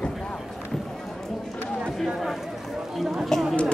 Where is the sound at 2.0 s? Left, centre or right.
Centre.